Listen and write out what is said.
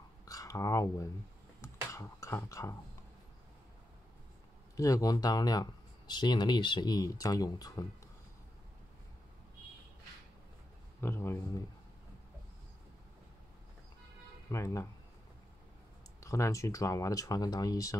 卡尔文，卡卡卡。热功当量实验的历史意义将永存。那什么原理？麦纳，荷兰去爪哇的船上当医生。